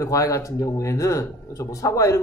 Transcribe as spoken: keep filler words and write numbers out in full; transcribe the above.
과일 같은 경우에는, 그렇죠. 뭐 사과 이런.